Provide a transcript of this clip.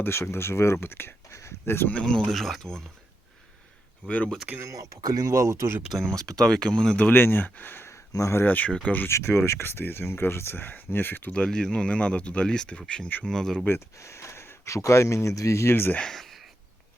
Вкладишах даже выработки. Десь вони воно лежать, воно. Выработки нема. По коленвалу теж питань нема. Спитав, яке в мене давлення на гарячу. Я кажу, четверочка стоїть. Він каже, це нефіг туди лізти, ну не треба туди лізти, взагалі нічого не треба робити. Шукай мені дві гільзи.